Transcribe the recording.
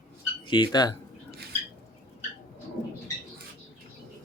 Kita.